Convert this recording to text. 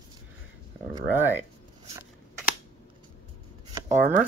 All right. Armor.